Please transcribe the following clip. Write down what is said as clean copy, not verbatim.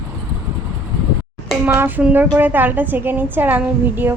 তো মা সুন্দর করে তালটা ছেঁকে নিচ্ছে আর আমি ভিডিও।